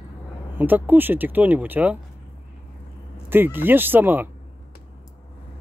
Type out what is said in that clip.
Ну так кушайте кто-нибудь, а? Ты ешь сама.